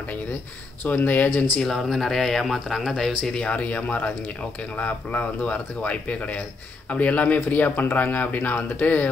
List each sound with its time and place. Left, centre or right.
0.8 s speech: left
1.6 s speech: centre
3.0 s speech: centre